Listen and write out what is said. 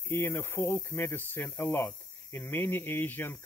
In folk medicine a lot in many Asian